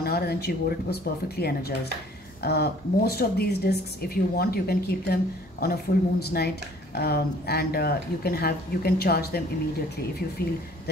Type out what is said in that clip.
Hour, and then she wore it, was perfectly energized. Most of these discs, if you want, you can keep them on a full moon's night, and you can charge them immediately if you feel that.